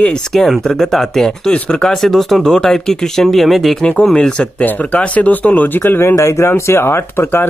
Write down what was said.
इसके अंतर्गत आते हैं। तो इस प्रकार से दोस्तों दो टाइप के क्वेश्चन भी हमें देखने को मिल सकते हैं। इस प्रकार से दोस्तों logical Venn diagram से 8 प्रकार